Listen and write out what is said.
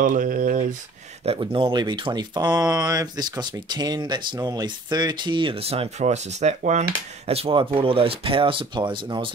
That would normally be 25. This cost me 10. That's normally 30 and the same price as that one. That's why I bought all those power supplies, and I was